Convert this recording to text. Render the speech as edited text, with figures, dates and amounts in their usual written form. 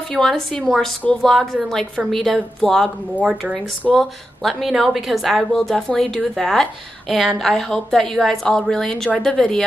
If you want to see more school vlogs and like for me to vlog more during school, let me know because I will definitely do that. And I hope that you guys all really enjoyed the video.